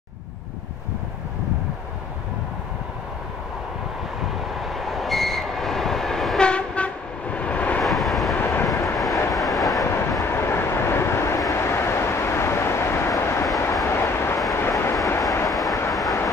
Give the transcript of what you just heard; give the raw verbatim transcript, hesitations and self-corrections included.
(no speech)